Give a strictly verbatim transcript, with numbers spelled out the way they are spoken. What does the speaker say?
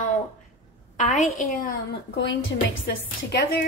Now, I am going to mix this together.